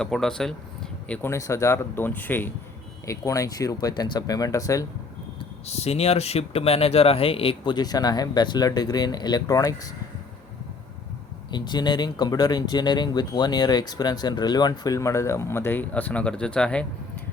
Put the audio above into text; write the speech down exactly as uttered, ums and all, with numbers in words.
Support असेल. एकोणीस हजार दोनशे एकोणऐंशी रुपये त्यांचं पेमेंट असेल. Senior shift manager आहे, एक पोझिशन आहे. Bachelor degree in electronics engineering, computer engineering with one year experience in relevant फील्डमध्ये मध्ये असणं गरजेचं आहे.